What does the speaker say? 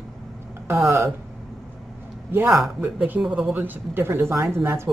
Yeah, they came up with a whole bunch of different designs, and that's what